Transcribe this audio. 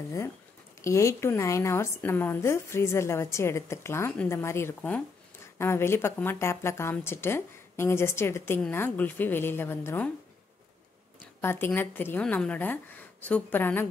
8 to 9 hours நம்ம வந்து ஃப்ரீசரில் வச்சு எடுத்துக்கலாம். இந்த மாதிரி இருக்கும். நம்ம வெளிப்பக்கமாக டேப்பில் காமிச்சிட்டு நீங்கள் ஜஸ்ட் எடுத்திங்கன்னா குல்ஃபி வெளியில் வந்துடும். பார்த்திங்கன்னா தெரியும் நம்மளோட சூப்பரான.